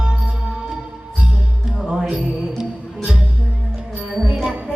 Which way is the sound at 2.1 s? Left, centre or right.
Centre.